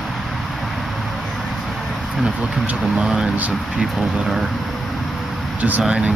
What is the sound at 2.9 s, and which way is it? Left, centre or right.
Speech, centre.